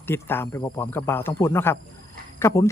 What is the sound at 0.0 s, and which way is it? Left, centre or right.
Speech, centre.